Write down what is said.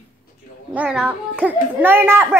No, you're not. No, you're not.